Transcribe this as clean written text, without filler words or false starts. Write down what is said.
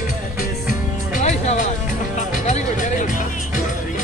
Very good, very good.